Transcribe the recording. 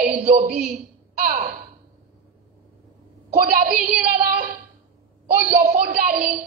Ń yọ bíi kò dàbí yín rárá, ó yọ fó dání.